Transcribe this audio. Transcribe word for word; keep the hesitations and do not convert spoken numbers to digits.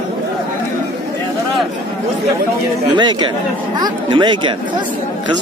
Nima ekan? Nima ekan? Qiz. Qiz.